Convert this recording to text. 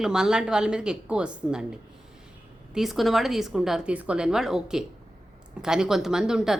మనలాంటి వాళ్ళ మీదకి ఎక్కువ వస్తుందండి. తీసుకున్న వాళ్ళు తీసుకుంటారు, తీసుకోలేని వాళ్ళు ఓకే. కానీ కొంతమంది ఉంటారు.